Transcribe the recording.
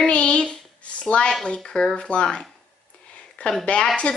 Underneath, slightly curved line. Come back to